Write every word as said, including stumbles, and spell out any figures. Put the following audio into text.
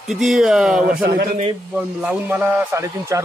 किती अं, वर्षानंतर? साधारण हे ब- लावून मला साडेतीन चार.